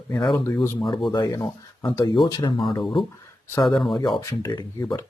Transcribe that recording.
ಏನಾದ್ರು ಒಂದು ಯೂಸ್ ಮಾಡ್ಬೋದಾ ಏನೋ ಅಂತ ಯೋಚನೆ ಮಾಡೋರು ಸಾಧಾರಣವಾಗಿ ಆಪ್ಷನ್ ಟ್ರೇಡಿಂಗಿಗೆ ಬರ್ತಾರೆ.